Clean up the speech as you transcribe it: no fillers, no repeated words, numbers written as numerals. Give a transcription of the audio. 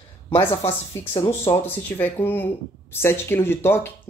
Mas a face fixa não solta se tiver com 7 kg de toque.